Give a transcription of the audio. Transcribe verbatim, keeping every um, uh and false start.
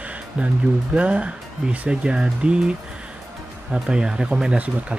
Dan juga bisa jadi apa ya, rekomendasi buat kalian.